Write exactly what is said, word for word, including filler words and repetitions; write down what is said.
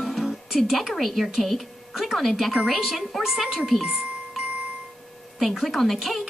To decorate your cake, click on a decoration or centerpiece. Then click on the cake.